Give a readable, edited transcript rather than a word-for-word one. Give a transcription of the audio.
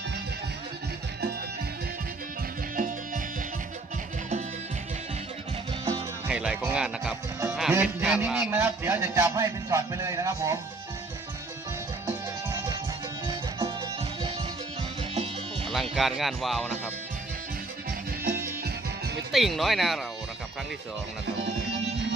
ไฮไลท์ของงานนะครับ5 ยืน เมตร ยืนนิ่งๆนะครับ เดี๋ยวจะจับให้เป็นช็อตไปเลยนะครับผม อลังการงานวาวนะครับ มีติ้งน้อยนาเรานะครับ ครั้งที่สองนะครับ